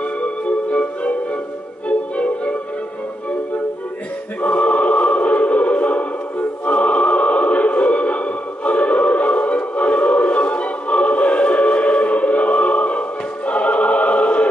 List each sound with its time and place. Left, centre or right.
0.0 s music: left
4.4 s choir: left
13.5 s opera: left